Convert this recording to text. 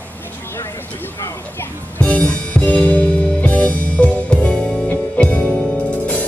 (no speech)